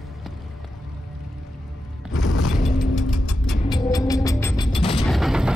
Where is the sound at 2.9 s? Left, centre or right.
Left.